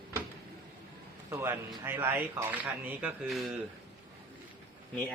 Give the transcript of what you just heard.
ส่วนไฮไลท์ของคันนี้ก็คือ มี